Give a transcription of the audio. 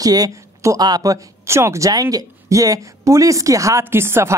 तो आप चौंक जाएंगे। ये पुलिस के हाथ की सफाई।